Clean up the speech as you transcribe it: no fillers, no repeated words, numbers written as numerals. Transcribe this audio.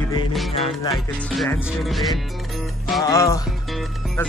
Raining and like it's drenched in rain.